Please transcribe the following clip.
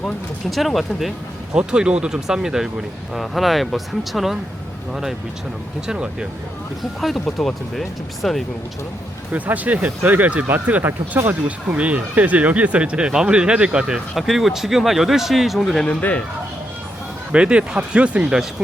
뭐 괜찮은 것 같은데. 버터 이런 것도 좀 쌉니다, 일본이. 하나에 뭐 3,000원, 하나에 뭐 2,000원. 괜찮은 것 같아요. 홋카이도 버터 같은데 좀 비싸네. 이거는 5,000원. 그리고 사실 저희가 이제 마트가 다 겹쳐가지고 식품이 이제 여기에서 이제 마무리를 해야 될 것 같아요. 그리고 지금 한 8시 정도 됐는데 매대 다 비었습니다. 식품.